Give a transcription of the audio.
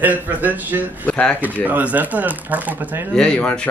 For this shit. Packaging. Oh, is that the purple potato? Yeah, you want to try?